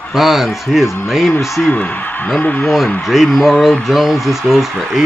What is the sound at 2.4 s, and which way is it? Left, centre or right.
Speech, left.